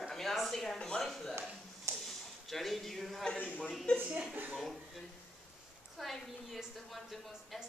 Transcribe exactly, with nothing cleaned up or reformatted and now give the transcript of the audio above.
I mean, I don't think I have the money for that. Jenny, do you have any money you could loan him? Climenia is the one of the most.